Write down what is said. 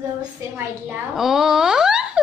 Say white love. Oh.